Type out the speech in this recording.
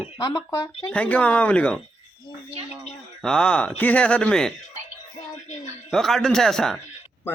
মামাক কোৱা। Thank you মামা বুলি কওঁ। অঁ, কি চাই আছা তুমি? অঁ, কাৰ্টুন চাই আছা।